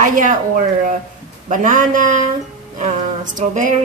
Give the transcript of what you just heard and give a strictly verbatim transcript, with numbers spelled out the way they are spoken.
Or uh, banana, uh, strawberry.